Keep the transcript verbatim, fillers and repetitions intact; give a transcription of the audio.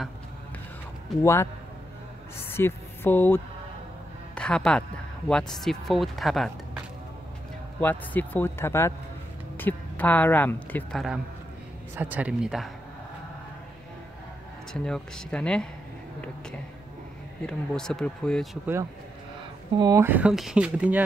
왓 시포타밧, 왓 시포타밧, 왓 시포타밧 티파람, 티파람 사찰입니다. 저녁 시간에 이렇게 이런 모습을 보여주고요. 어, 여기 어디냐?